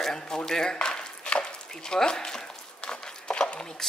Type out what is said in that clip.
And powder pepper. Mix.